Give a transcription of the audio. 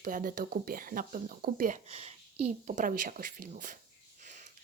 Pojadę, to kupię. Na pewno kupię i poprawi się jakość filmów.